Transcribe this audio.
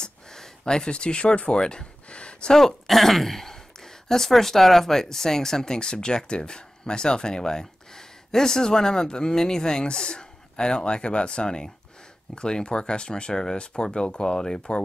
Life is too short for it. So, let's first start off by saying something subjective, myself anyway. This is one of the many things I don't like about Sony, including poor customer service, poor build quality, poor